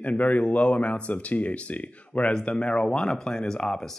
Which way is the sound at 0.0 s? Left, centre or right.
Left.